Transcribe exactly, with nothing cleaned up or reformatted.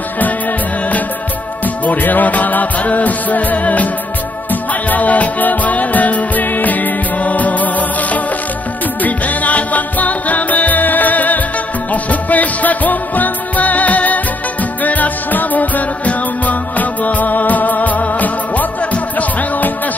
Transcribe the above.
Murieron al atardecer, allá donde muere el río. Minera, cuánto te amé, no supiste comprender que eras la mujer que amaba. Espero que